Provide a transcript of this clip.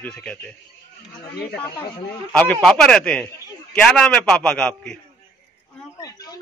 जिसे कहते हैं। आपके पापा रहते हैं? क्या नाम है पापा का आपके?